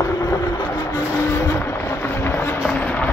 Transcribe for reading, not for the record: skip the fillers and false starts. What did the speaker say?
(no speech)